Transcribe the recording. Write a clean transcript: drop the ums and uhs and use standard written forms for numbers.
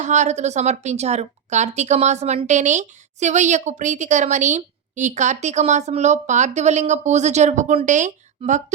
హారతులు సమర్పించారు. కార్తీక మాసం అంటేనే శివయ్యకు ప్రీతికరమని, ఈ కార్తీక మాసంలో పార్థివలింగ పూజ జరుపుకుంటే భక్తులు.